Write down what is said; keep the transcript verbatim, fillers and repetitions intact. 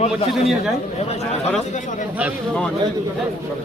মসজিদে নিয়ে যাই।